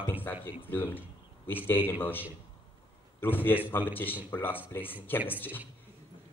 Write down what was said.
Subjects loomed, we stayed in motion through fierce competition for last place in chemistry.